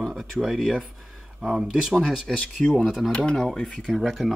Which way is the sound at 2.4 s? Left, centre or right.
Centre.